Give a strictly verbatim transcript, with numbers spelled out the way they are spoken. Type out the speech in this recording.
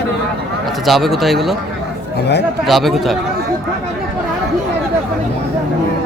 আচ্ছা, যাবে কোথায় এগুলো? হ্যাঁ ভাই। যাবে কোথায়?